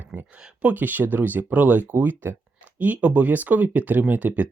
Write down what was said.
Поки що, друзі, пролайкуйте і обов'язково підтримайте.